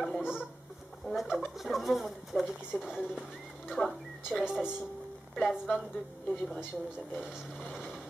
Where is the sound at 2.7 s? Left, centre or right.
Centre.